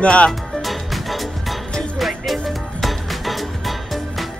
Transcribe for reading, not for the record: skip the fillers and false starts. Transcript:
Nah. Just go like this.